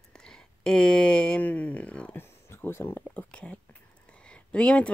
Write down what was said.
Scusa, ok. Praticamente.